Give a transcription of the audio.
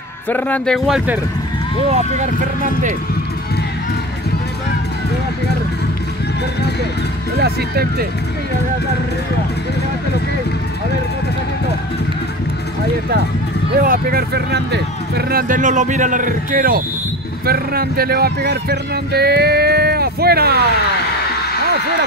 Fernández Walter. Le va a pegar Fernández. Le va a pegar Fernández. El asistente. Mira de acá arriba. Que levante el ok. A ver cómo está saliendo. Ahí está. Le va a pegar Fernández. Fernández no lo mira el arquero. Fernández le va a pegar Fernández. ¡Afuera! ¡Afuera!